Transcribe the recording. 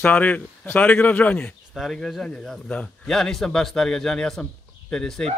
Stari Građanje. Stari Građanje, da. Da. Ja nisam baš stari Građani, ja sam 55.